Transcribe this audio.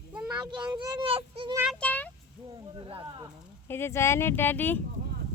এই যে জয়ানের ড্যাডি।